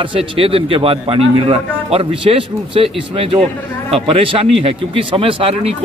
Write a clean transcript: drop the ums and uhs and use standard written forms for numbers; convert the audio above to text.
से 6 दिन के बाद पानी मिल रहा है। और विशेष रूप से इसमें जो परेशानी है, क्योंकि समय सारणी।